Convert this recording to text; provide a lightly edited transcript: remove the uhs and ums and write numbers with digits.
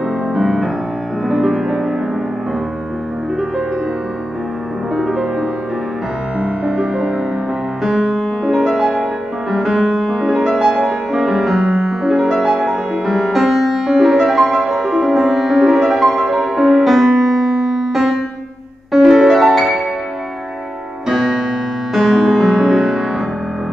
(no speech)